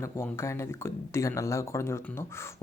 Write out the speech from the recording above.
వంకాయ అనేది కొద్దిగా నల్లగా కావడం జరుగుతుందో.